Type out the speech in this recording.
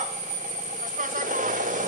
Sasowal sato.